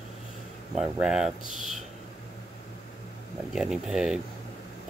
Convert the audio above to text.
My rats, my guinea pig.